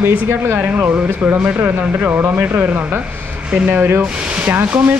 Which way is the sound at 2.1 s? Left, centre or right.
Right.